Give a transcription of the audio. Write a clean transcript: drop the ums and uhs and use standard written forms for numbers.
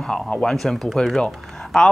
好哈，完全不会漏。好。